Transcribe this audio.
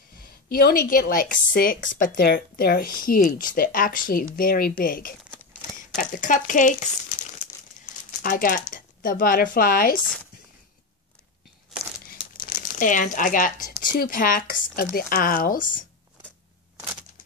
You only get like 6, but they're huge. They're actually very big. Got the cupcakes. I got the butterflies. And I got 2 packs of the owls.